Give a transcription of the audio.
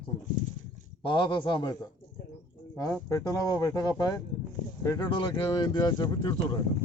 పాత సామెత, పెట్టనవా పెట్టకపోయి పెట్టేటోళ్ళకి ఏమైంది అని చెప్పి తిడుతున్నారట.